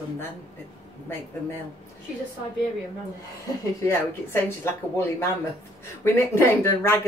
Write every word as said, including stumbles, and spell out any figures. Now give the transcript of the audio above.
Then it make them ill. She's a Siberian mammoth. Yeah, we keep saying she's like a woolly mammoth. We nicknamed her Ragged.